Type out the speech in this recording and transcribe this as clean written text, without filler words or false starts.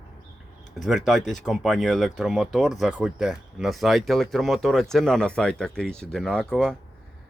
Звертайтесь в компанію Електромотор, заходьте на сайт Електромотора. Ціна на сайтах скрізь одинакова.